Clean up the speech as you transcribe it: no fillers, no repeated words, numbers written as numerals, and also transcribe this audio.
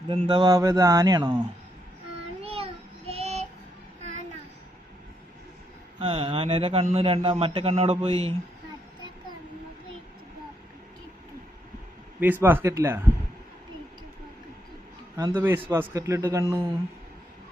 ഇതെന്താ ബാബ, ഇത് ആനയാണോ? ആ, ആനയുടെ കണ്ണ് രണ്ടാ, മറ്റേ കണ്ണവിടെ പോയി? ബേസ് ബാസ്ക്കറ്റിലാ? അതെന്താ ബേസ് ബാസ്ക്കറ്റിലിട്ട് കണ്ണ്?